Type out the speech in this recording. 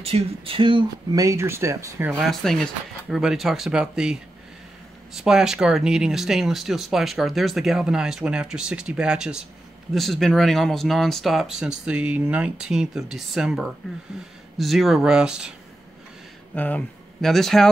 Two major steps here. Last thing is everybody talks about the splash guard needing a stainless steel splash guard. There's the galvanized one after 60 batches. This has been running almost non-stop since the 19th of December. Zero rust. Now this house.